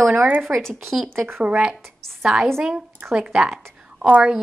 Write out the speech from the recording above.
So in order for it to keep the correct sizing, click that. Or you